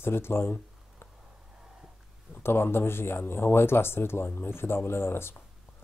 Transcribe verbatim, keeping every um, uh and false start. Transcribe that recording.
Straight line. طبعا ده مش يعني هو هيطلع straight line، مالكش دعوه باللي أنا رسمه.